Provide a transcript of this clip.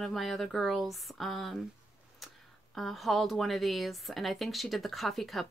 Of my other girls hauled one of these, and I think she did the coffee cup.